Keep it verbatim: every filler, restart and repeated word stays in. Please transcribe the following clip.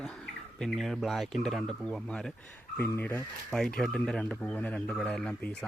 പിന്നീട് ബ്ലാക്കിന്റെ രണ്ട് പൂവന്മാർ, പിന്നീട് വൈറ്റ് ഹെഡിന്റെ രണ്ട് പൂവന് രണ്ട് പിടയെല്ലാം പീസാണ്.